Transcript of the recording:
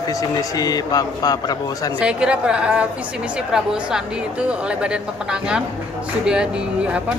Visi misi Pak Prabowo Sandi. Saya kira visi misi Prabowo Sandi itu oleh Badan Pemenangan sudah di apa.